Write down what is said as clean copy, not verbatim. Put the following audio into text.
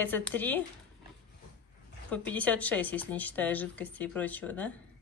Это 3 по 56, если не считая жидкости и прочего, да?